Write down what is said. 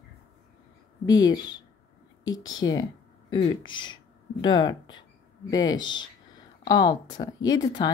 1, 2, 3, 4, 5, 6, 7 tane.